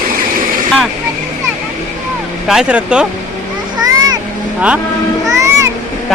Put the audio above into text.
हा, काय सरकतो? हा.